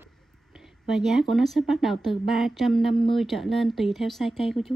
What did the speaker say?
Và giá của nó sẽ bắt đầu từ 350 trở lên tùy theo size cây của chú.